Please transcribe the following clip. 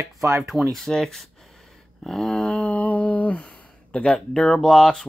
526. They got Durablocks,